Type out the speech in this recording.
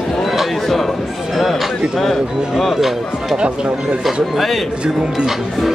É isso, ó. Tá fazendo a mulher fazer de umbigo.